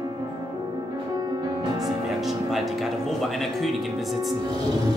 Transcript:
Sie werden schon bald die Garderobe einer Königin besitzen.